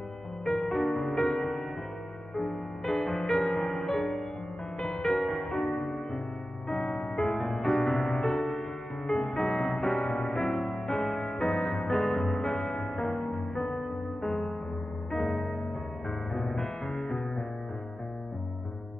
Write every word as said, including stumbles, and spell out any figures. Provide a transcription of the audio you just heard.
(no speech)